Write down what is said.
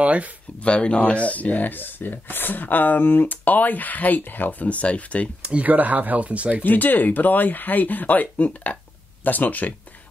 Knife. Very nice. Yes, yeah. I hate health and safety. You got to have health and safety. You do, but I hate... That's not true.